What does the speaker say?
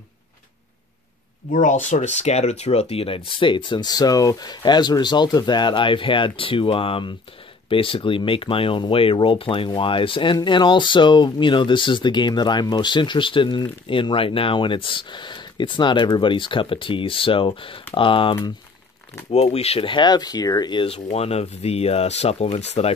We're all sort of scattered throughout the United States. And so as a result of that, I've had to basically make my own way role-playing wise. And also, you know, this is the game that I'm most interested in right now, and it's not everybody's cup of tea. So what we should have here is one of the supplements that I